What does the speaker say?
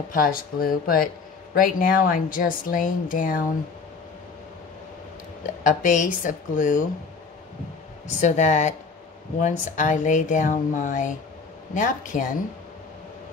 Decoupage glue, but right now I'm just laying down a base of glue so that once I lay down my napkin,